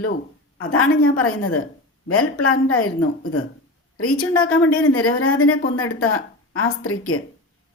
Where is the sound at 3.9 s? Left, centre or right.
Left.